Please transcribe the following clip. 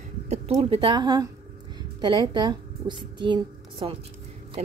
الطول بتاعها 63 سنتي.